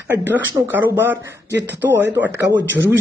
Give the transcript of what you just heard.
આ ડ્રગ્સનો કારોબાર જે થતો હોય તો અટકાવવો જરૂરી.